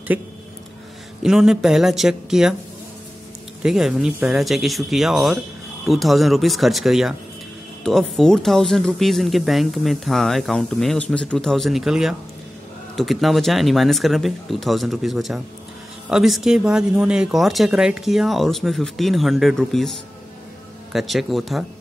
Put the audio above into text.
ठीक, इन्होंने पहला चेक किया, ठीक है, यानी पहला चेक इशू किया और 2000 रुपीज़ खर्च किया। तो अब 4000 रुपीज़ इनके बैंक में था, अकाउंट में, उसमें से 2000 निकल गया, तो कितना बचा, यानी माइनस करने पे 2000 रुपीज़ बचा। अब इसके बाद इन्होंने एक और चेक राइट किया और उसमें 1500 रुपीज़ का चेक वो था।